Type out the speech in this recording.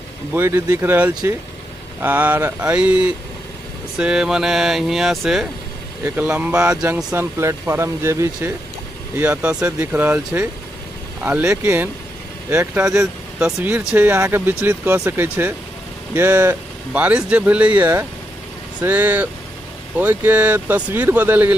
Board दिख रहल छी। आर एहि से मने हियाँ से एक लंबा जंक्शन प्लेटफॉर्म जे भी छै ई एतऽ से दिख रहल छै। आ लेकिन एकटा जे तस्वीर छै अहाँके विचलित कऽ सकै छै, ये बारिश जे भेलैया से ओहिके तस्वीर बदलि गेलै।